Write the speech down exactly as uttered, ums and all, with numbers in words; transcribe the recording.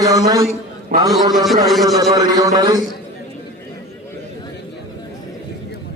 ఉన్నాయి. నాలుగో దశ, ఐదో దశ రెడీగా ఉండాలి.